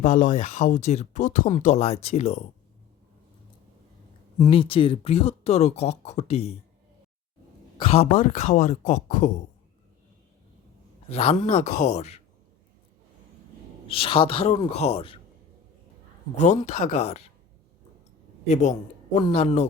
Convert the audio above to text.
দেবালয় হাউজের প্রথম তলায় ছিল। নিচের বৃহত্তর কক্ষটি খাবার খাওয়ার কক্ষ, রান্নাঘর, সাধারণ ঘর, গ্রন্থাগার এবং অন্যান্য।